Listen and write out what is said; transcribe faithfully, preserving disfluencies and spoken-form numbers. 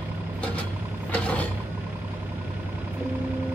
(no speech)